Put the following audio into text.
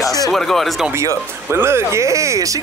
I swear to God, it's gonna be up. But look, yeah, she.